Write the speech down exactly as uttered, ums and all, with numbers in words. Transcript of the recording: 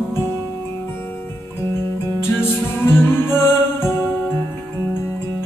Just remember.